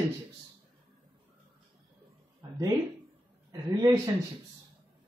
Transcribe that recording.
Their relationships.